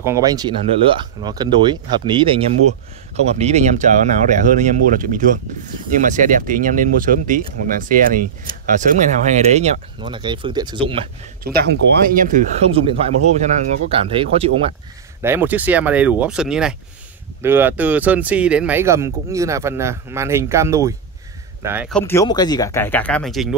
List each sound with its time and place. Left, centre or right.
0.0 s speech: centre
11.4 s speech: right
15.2 s speech: centre